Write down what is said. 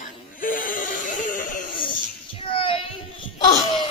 Oh.